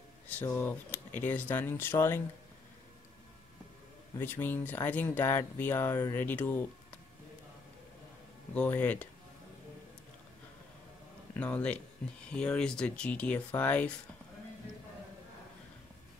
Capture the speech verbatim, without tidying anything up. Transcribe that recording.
So it is done installing, which means I think that we are ready to go ahead. Now let, here is the G T A five.